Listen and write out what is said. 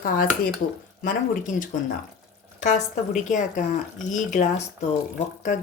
కాసేపు మనం ఉడికించుకుందాం. కాస్త ఉడికాక ఈ గ్లాస్తో ఒక్క